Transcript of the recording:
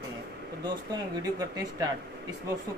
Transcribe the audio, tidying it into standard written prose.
हैं। तो दोस्तों वीडियो करते हैं स्टार्ट। इस बॉक्स को।